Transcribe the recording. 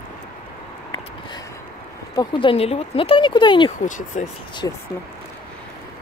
Погода не лед, но там никуда и не хочется, если честно.